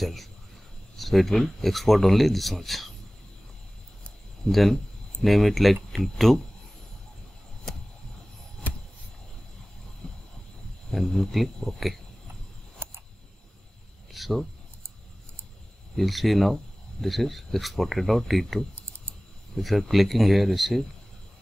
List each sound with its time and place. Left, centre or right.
0.0 s speech: centre
4.5 s speech: centre
10.0 s heart sounds: centre
10.9 s speech: centre
12.7 s a sound: right
14.1 s a sound: centre
16.0 s speech: centre